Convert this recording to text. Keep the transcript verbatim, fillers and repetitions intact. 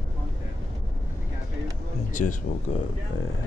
I just woke up, man.